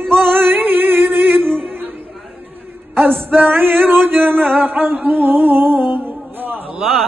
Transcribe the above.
طير أستعير جناحه. الله.